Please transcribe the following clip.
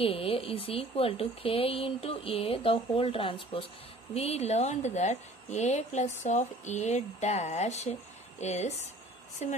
K is equal to K into A the whole transpose. We learned that A plus of A dash is symmetric.